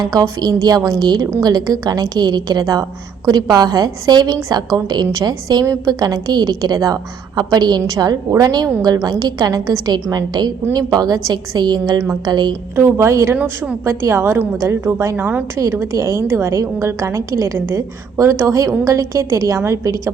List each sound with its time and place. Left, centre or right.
0.0 s a woman's voice: right
5.3 s a woman's voice: right
12.7 s a woman's voice: right
15.1 s a woman's voice: right
15.5 s a woman's voice: right